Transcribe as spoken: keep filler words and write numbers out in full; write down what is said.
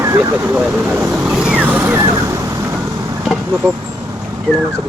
Kuya, kasi kaya ito. Ano to? Kulang lang sa